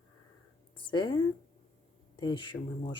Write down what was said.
Це те, що ми можемо.